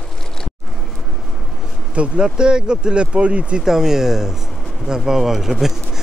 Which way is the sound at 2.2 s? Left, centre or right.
Centre.